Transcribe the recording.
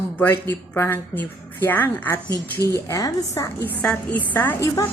Birthday prank ni Fyang at ni JM sa isa't isa. Iba.